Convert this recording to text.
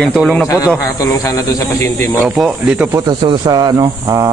Tulong na po to. Makakatulong sana doon sa pasyente mo. Opo, dito po to sa ano,